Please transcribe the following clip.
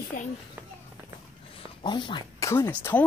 Thing. Oh my goodness, Tony.